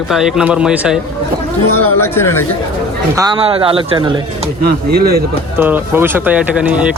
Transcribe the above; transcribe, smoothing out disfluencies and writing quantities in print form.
एक नंबर म्हैस आहे. तुम्हाला अलग चॅनल है क्या? हा, हमारा अलग चॅनल आहे. तर बघू शकता या ठिकाणी एक.